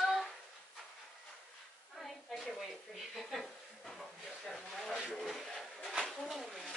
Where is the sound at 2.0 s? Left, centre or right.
Centre.